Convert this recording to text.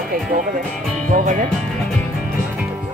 Okay, go over there. Go over there.